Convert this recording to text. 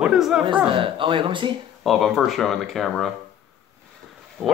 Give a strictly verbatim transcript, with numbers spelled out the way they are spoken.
What is that What is from? that? Oh wait, let me see. Oh, I'm first showing the camera.